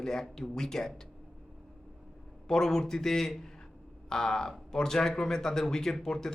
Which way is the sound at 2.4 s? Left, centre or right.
Centre.